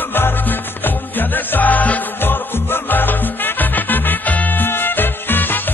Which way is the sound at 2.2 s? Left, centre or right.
Left.